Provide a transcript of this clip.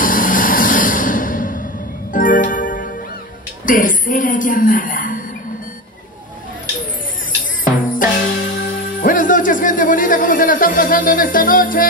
Tercera llamada. Buenas noches, gente bonita, ¿cómo se la están pasando en esta noche?